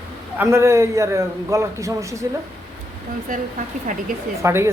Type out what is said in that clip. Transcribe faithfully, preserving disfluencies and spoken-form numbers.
আপনার এই ইয়ার গলার কি সমস্যা ছিল? টনসিল ফাঁকি ফাটি গেছে। ফাটে গেছে।